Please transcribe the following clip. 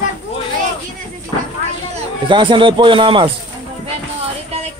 Aquí necesitamos ayuda. ¿Están haciendo de pollo nada más? Bueno, ahorita de